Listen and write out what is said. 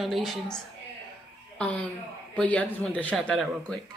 Foundations. But yeah, I just wanted to shout that out real quick.